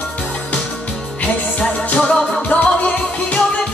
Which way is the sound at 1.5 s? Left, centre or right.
Left.